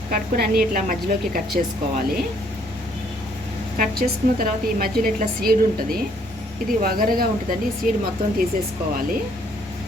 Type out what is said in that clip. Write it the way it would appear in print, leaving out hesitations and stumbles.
కట్టుకుని అన్నీ ఇట్లా మధ్యలోకి కట్ చేసుకోవాలి. కట్ చేసుకున్న తర్వాత ఈ మధ్యలో ఇట్లా సీడ్ ఉంటుంది, ఇది వగరుగా ఉంటుందండి. ఈ సీడ్ మొత్తం తీసేసుకోవాలి.